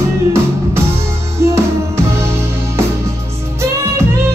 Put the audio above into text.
Yeah. Baby.